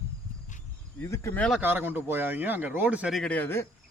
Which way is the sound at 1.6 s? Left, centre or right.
Right.